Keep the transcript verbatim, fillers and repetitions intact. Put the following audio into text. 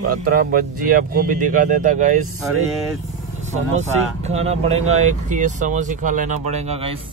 पत्रा भज्जी आपको भी दिखा देता गाइस। अरे समोसा खाना पड़ेगा, एक ये समोसा खा लेना पड़ेगा गाइस।